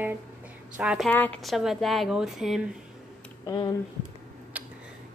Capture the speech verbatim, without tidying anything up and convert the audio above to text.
So I pack and stuff like that. I go with him, and.